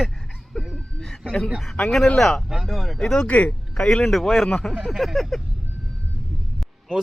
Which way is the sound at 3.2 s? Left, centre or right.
Left.